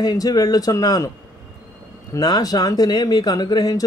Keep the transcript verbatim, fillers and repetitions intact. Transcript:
వెళ్ళుచున్నాను. నా శాంతినే మీకు అనుగ్రహించు.